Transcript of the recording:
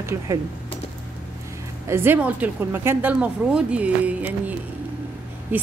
شكله حلو. زي ما قلت لكم المكان ده المفروض يعني.